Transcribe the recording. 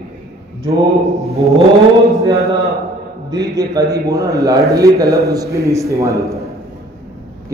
जो बहुत ज़्यादा दिल के करीब होना, लाडले का लफ्ज़ उसके लिए इस्तेमाल होता है।